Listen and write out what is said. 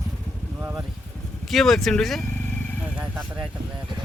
নোয়াবাড়ি। কি অ্যাক্সিডেন্ট হয়েছে? তাড়াতাড়ি আইতাম।